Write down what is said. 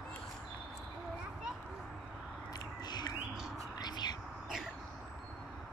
On l'a fait.